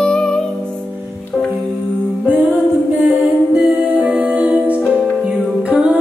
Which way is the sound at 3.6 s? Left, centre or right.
Centre.